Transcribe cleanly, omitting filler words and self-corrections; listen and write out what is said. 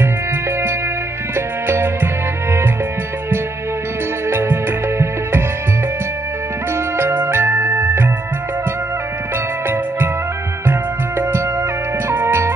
(no speech)